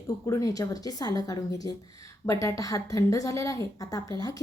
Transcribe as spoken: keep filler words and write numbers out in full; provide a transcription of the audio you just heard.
उकडून ह्याच्यावरची सालं काढून घेतलीत. बटाटा हा थंड झालेला आहे. आता आपल्याला हा.